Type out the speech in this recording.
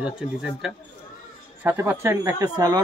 যাচ্ছেন ডিজাইনটা, সাথে পাচ্ছেন একটা সালোয়ার।